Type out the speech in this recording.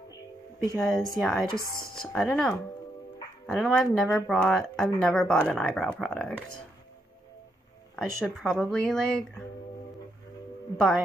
Because yeah, I don't know. I don't know why I've never bought an eyebrow product. I should probably like buy